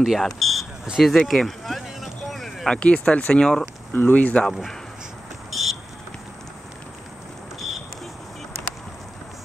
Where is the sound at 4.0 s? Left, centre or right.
Left.